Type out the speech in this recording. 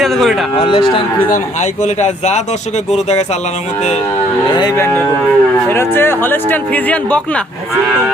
গরুটা Holstein Friesian high quality, আর যা দর্শকের গরু দেখাচ্ছে আল্লাহর মতে এই ব্র্যান্ডের গরু। এটা হচ্ছে হলস্টাইন ফ্রিজিয়ান বকনা।